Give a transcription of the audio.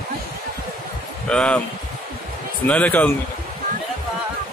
Tamam. Siz nerede kaldınız?